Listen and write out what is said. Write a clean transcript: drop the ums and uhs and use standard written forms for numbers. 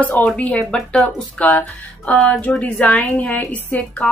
और भी है, बट उसका जो डिज़ाइन है इससे।